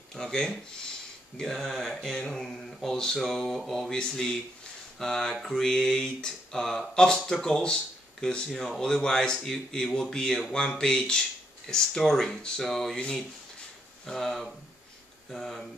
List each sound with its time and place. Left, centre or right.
0.1 s speech: centre
14.0 s speech: centre